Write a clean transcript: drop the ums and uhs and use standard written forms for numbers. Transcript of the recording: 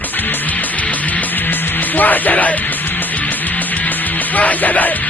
Worship it! Worship it!